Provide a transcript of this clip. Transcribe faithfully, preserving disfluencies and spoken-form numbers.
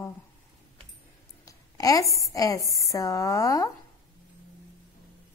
S S.